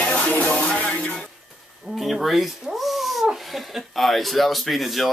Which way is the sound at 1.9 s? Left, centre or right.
Centre.